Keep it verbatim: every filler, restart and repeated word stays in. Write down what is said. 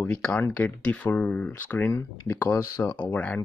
We can't get the full screen because uh, our